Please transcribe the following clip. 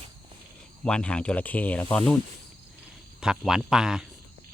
ว่านหางจระเข้แล้วก็นู่น ผักหวานป่า